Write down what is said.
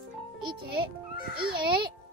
Eat it. Eat it.